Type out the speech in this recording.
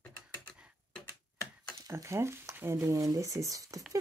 Okay, and then this is the